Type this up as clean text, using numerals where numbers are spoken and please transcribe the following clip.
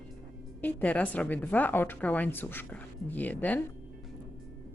I teraz robię dwa oczka łańcuszka. Jeden.